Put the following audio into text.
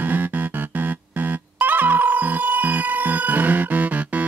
(no speech)